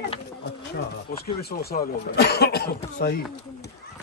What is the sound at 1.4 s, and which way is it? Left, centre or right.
Speech, left.